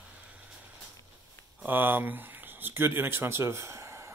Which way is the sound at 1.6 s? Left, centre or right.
Right.